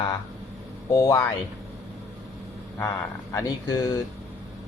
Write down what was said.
OY อันนี้คือ